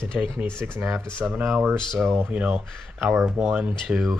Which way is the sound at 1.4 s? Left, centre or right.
Centre.